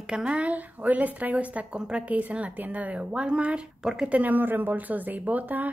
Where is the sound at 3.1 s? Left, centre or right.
Right.